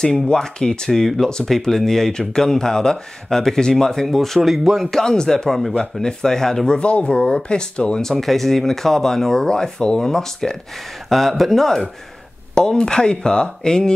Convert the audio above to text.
Seem wacky to lots of people in the age of gunpowder, because you might think, well, surely weren't guns their primary weapon if they had a revolver or a pistol, in some cases even a carbine or a rifle or a musket. But no, on paper, in